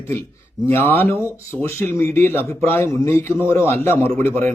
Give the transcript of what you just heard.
ഞാനോ സോഷ്യൽ മീഡിയയിൽ അഭിപ്രായം ഉന്നയിക്കുന്നവരോ അല്ല മറുപടി പറയേണ്ടത്.